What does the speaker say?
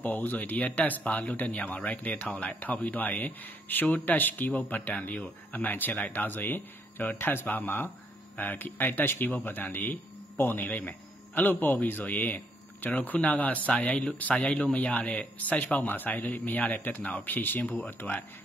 ပေါ်ဘူးဆိုရင်ဒီရဲ့ task bar လွတ်တဲ့နေရာမှာ right click ထောက်လိုက်။ထောက်ပြီးသွားရင် show touch keyboard button လေးကိုအမှန်ခြစ်လိုက်။ဒါဆိုရင်ကျွန်တော် task bar မှာအဲ touch keyboard button လေးပေါ်နေလိမ့်မယ်အဲ့လိုပေါ်ပြီဆိုရင်ကျွန်တော်ခုနကစာရိုက်လို့မရတဲ့ search box မှာစာရိုက်လို့မရတဲ့ပြဿနာကိုဖြေရှင်းဖို့အတွက်။